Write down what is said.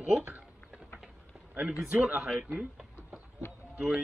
Bruck eine Vision erhalten durch.